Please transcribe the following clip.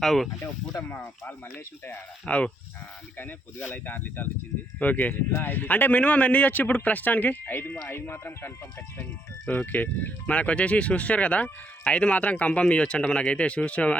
అంటే ఒక పూట మా పాలు మళ్ళేసి ఉంటాయి ఆడ. అందుకనే పొద్దుగాల అయితే 6 లీటర్లు ఇచ్చింది. ఎట్లా 5? అంటే మినిమం ఎన్ని ఇవ్వచ్చు ఇప్పుడు ప్రస్తుతానికి? 5 మాత్రం కన్ఫర్మ్ ఖచ్చితంగా ఇస్తుంది. ఓకే, మనకు వచ్చేసి చూస్తారు కదా, 5 మాత్రం కంపం ఇవ్వచ్చు అంట మనకైతే. చూసా.